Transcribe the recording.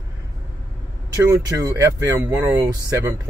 Tune to FM 107.